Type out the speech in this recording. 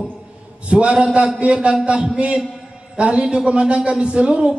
Suara takbir dan tahmid, tahlil dikumandangkan di seluruh.